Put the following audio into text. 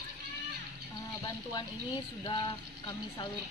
Bantuan ini sudah kami salurkan.